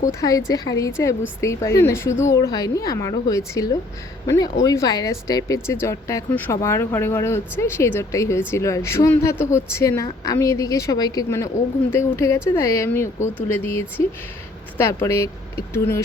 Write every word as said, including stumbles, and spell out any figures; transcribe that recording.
কোথায় যে হারিয়ে যায় বুঝতেই পারি না। শুধু ওর হয়নি, আমারও হয়েছিল। মানে ওই ভাইরাস টাইপের যে জ্বরটা এখন সবার ঘরে ঘরে হচ্ছে, সেই জ্বরটাই হয়েছিল আর। সন্ধ্যা তো হচ্ছে না, আমি এদিকে সবাইকে মানে ও ঘুম থেকে উঠে গেছে, তাই আমি ওকেও তুলে দিয়েছি। তারপরে একটু।